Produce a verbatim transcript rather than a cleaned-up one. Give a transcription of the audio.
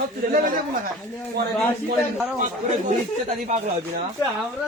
পরে দিন পরে দিন পাক করে ঘুরিচ্ছে, তারই পাগলা হবি না। আমরা।